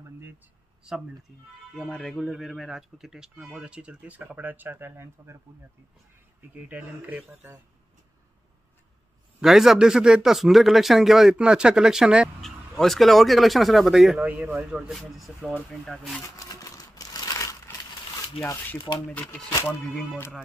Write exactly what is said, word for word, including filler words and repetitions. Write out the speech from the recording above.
बंदेज सब मिलती है। ये हमारे रेगुलर वेयर में राजपूती टेस्ट में बहुत अच्छी चलती है। इसका कपड़ा अच्छा आता है, लेंथ वगैरह पूरी आती है। एक इटालियन क्रेप आता है। गाइस आप देख सकते हैं इतना सुंदर कलेक्शन, इनके बाद इतना अच्छा कलेक्शन है। और इसके अलावा और क्या कलेक्शन है सर आप बताइए। ये रॉयल जॉर्जेट में जैसे फ्लावर प्रिंट आ गई है। ये आप शिफॉन में देखिए, chiffon weaving border.